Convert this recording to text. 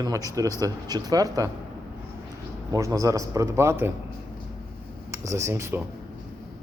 404 можна зараз придбати за 7100.